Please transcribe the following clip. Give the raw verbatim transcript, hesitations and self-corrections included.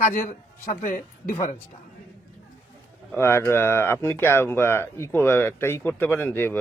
কাজের সাথে ডিফারেন্সটা। আর আহ, আপনি কি আহ, বা ই কর- একটা ই করতে পারেন যে?